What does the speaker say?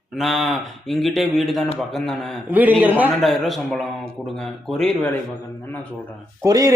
நான் இங்கிட்டே வீடு தானே, பக்கம் தானே. வீடு இங்க இருந்தா? 12,000 ரூபா சம்பளம் கொடுங்க. கொரியர் வேலையை பார்க்கணும்னு நான் சொல்கிறேன். கொரியர்.